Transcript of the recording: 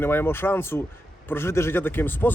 Не маємо шансу прожити життя таким способом.